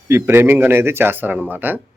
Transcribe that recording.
ఈ ఫ్రేమింగ్ అనేది చేస్తారనమాట.